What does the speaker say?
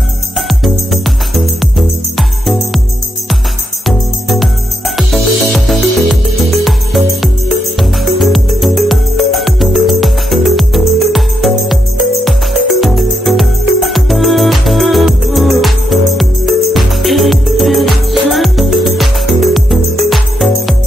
Can you feel the sun?